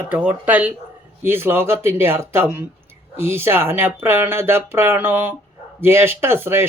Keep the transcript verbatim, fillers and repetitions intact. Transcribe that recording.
Total ഈ ശ്ലോകത്തിന്റെ അർത്ഥം ഈശാന പ്രാണദ പ്രാണോ ജ്യേഷ്ഠശ്രേഷ്ഠ.